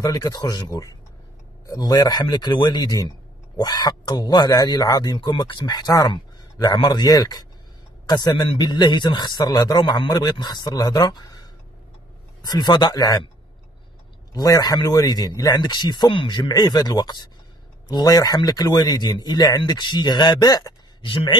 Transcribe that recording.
اللي كتخرج تقول الله يرحم لك الوالدين وحق الله العلي العظيم كون ما كنت محترم العمر ديالك قسما بالله تنخسر الهضرة، وما عمري بغيت نخسر الهضرة في الفضاء العام. الله يرحم الوالدين، الا عندك شي فم جمعية في هذا الوقت. الله يرحم لك الوالدين، الا عندك شي غباء جمعية.